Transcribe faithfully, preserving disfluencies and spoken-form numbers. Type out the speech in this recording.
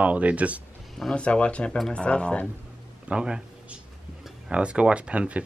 They just... I'm gonna start watching it by myself then. Okay. All right, let's go watch Pen fifteen.